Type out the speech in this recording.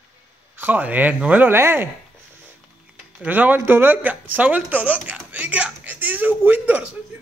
Joder, no me lo lee. Pero se ha vuelto loca, se ha vuelto loca. Venga, que tienes un Windows.